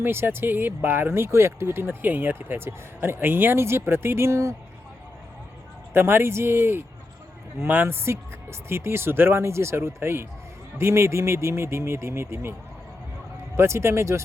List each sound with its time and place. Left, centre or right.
0.0 s speech: right
5.9 s speech: right
13.6 s speech: right